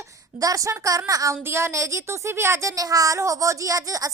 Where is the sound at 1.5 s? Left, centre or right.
Right.